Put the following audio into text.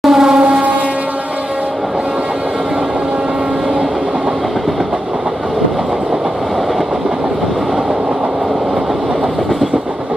(no speech)